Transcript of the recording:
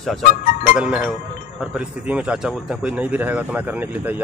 चाचा बगल में है, वो हर परिस्थिति में चाचा बोलते हैं कोई नहीं भी रहेगा तो मैं करने के लिए तैयार।